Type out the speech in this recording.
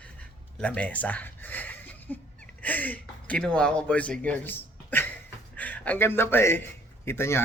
Lamesa. Kinuha ko, boys and girls. Ang ganda pa eh. Kita niyo.